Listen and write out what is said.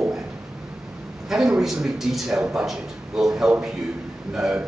Having a reasonably detailed budget will help you know